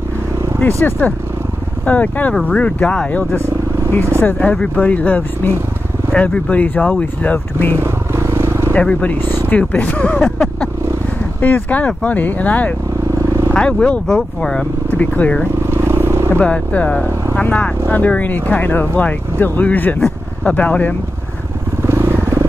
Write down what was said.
He's just a kind of a rude guy. He says, everybody loves me. Everybody's always loved me. Everybody's stupid. He's kind of funny, and I will vote for him, to be clear. But I'm not under any kind of like delusion about him.